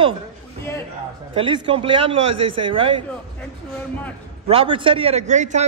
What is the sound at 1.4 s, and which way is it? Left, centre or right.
Speech, centre.